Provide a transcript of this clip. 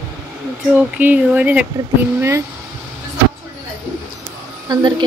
जो कि रोहिणी सेक्टर 3 में अंदर के।